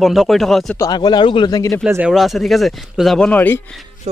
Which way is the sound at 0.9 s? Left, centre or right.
Left.